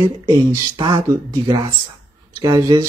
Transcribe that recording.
em estado de graça. Porque às vezes.